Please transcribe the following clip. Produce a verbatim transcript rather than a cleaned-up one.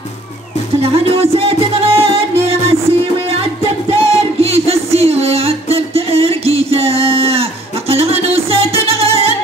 قلغن وسات نغني غسيوي عدم ترقيث السيوي عدم ترقيثا. أقلغن وسات نغني.